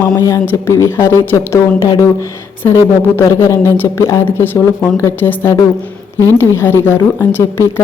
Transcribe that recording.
మామయ్య అని చెప్పి విహారీ చెప్తూ ఉంటాడు. సరే బాబు త్వరగా రండి అని చెప్పి ఆదికేశవులు ఫోన్ కట్ చేస్తాడు. ఏంటి విహారీ గారు అని చెప్పి.